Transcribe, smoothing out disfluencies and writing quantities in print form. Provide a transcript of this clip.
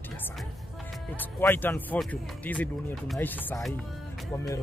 Ya saa hii. It's quite unfortunate, hizi dunia tunaishi saa hii. Wame.